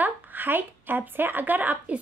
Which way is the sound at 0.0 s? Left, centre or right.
Right.